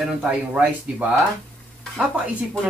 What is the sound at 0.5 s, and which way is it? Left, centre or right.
Speech, right.